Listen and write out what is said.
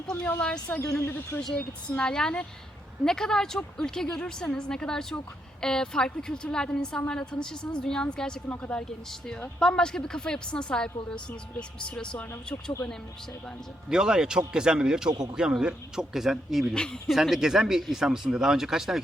Yapamıyorlarsa gönüllü bir projeye gitsinler. Yani ne kadar çok ülke görürseniz, ne kadar çok farklı kültürlerden insanlarla tanışırsanız dünyanız gerçekten o kadar genişliyor. Bambaşka bir kafa yapısına sahip oluyorsunuz biraz bir süre sonra. Bu çok çok önemli bir şey bence. Diyorlar ya, çok gezen mi bilir, çok okuyan mı bilir? Çok gezen iyi biliyor. Sen de gezen bir insan mısın? Daha önce kaç tane